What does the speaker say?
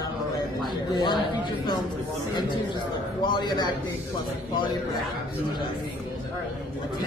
One, feature films, and two, just the quality of acting plus the quality of production is just.